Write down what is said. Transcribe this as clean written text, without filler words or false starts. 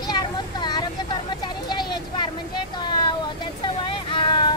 आरोग्य कर्मचारी या एजबार म्हणजे त्यांचं वय.